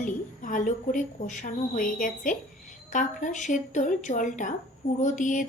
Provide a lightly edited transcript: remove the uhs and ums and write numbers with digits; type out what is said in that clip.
ভালো করে কষানো হয়ে গেছে। কাঁকড়ার সেদ্ধর জলটা পুরো দিয়ে।